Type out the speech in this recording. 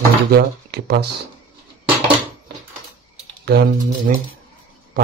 Ini juga kipas. Dan ini.